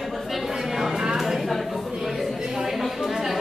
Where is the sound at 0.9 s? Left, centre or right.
Right.